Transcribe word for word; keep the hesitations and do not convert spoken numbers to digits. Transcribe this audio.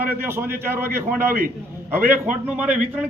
મારે ત્યાં સાંજે ચાર વાગે ખોંડ આવી. હવે એ ખોંડનું મારે વિતરણ.